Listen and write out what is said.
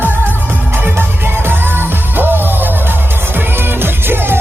Everybody get up. Everybody scream.